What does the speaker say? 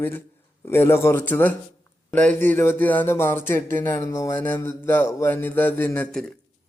വില കുറച്ചത്. 2024 മാർച്ച് 8-നായിരുന്നു വനിതാ ദിനത്തിൽ.